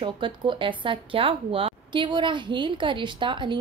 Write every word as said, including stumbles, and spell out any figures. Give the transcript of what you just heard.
शौकत को ऐसा क्या हुआ कि वो राहील का रिश्ता अली।